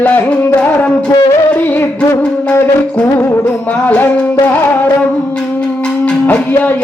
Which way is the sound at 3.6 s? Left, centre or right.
Left.